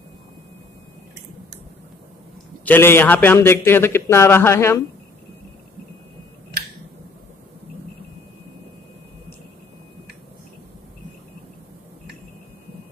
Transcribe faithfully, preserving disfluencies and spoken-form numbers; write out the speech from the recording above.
चलिए यहाँ पे हम देखते हैं तो कितना आ रहा है हम।